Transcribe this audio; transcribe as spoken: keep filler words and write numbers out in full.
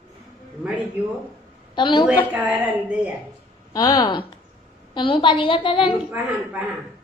મળી ગયો. તમે ઉપર દ્વારકા વાળાની દયા. હા, તમે ઉપાધિ કરતા હતા ને. પહાણ પહાણ.